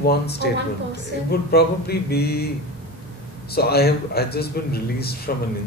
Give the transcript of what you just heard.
One statement. Person. It would probably be, so I've just been released from an